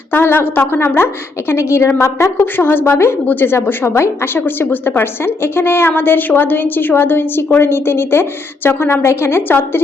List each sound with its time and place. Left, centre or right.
0.1 s a woman's voice: left